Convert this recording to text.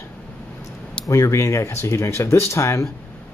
When you're beginning the icosahedron, except this time